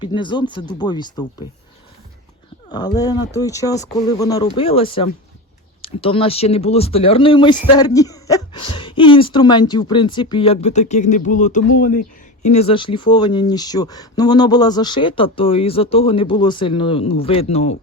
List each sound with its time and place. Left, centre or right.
0.0 s speech: centre
2.6 s speech: centre